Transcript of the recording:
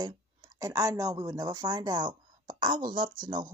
And I know we will never find out, but I would love to know.